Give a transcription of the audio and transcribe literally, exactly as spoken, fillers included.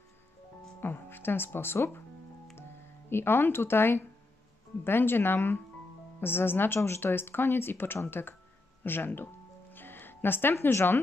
O, w ten sposób. I on tutaj będzie nam zaznaczał, że to jest koniec i początek rzędu. Następny rząd.